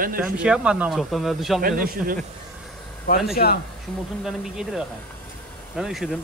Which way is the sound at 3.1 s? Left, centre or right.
Left.